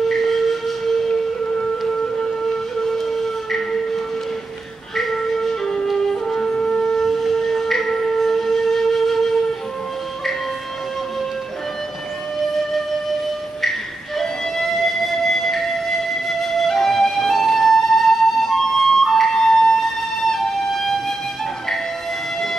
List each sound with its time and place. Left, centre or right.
0.1 s steam whistle: centre
2.8 s music: centre
7.0 s wind instrument: centre
13.6 s music: centre